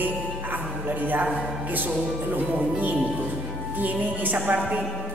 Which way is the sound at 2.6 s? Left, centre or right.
Right.